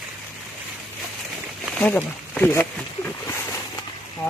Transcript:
ไม่หรอ พี่ครับ